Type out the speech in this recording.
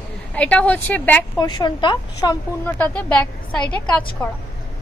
এটা হচ্ছে ব্যাক পোর্শনটা, সম্পূর্ণটাতে ব্যাক সাইডে কাজ করা।